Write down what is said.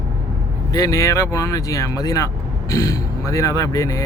இப்படியே நேராக போனோம்னு வச்சுக்கோங்க, மதீனா தான். இப்படியே.